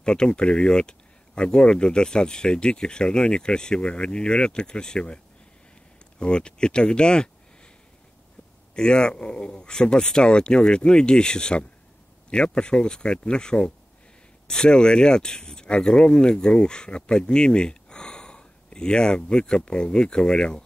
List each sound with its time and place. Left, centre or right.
0.0 s speech: centre
8.7 s speech: centre